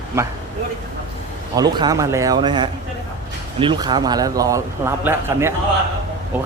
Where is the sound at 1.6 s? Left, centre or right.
Centre.